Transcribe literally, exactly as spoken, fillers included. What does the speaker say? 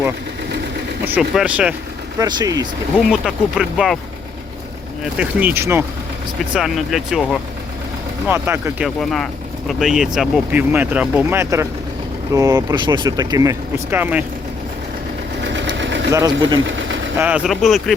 Ну що, перше, перший іспит. Гуму таку придбав е, технічну спеціально для цього. Ну а так як вона продається або пів метра, або метр, то прийшлося такими кусками. Зараз будемо. Зробили.